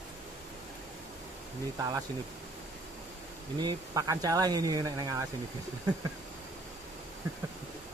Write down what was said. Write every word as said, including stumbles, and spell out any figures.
Ini talas ini. Ini pakan celeng ini nek neng alas ini, guys.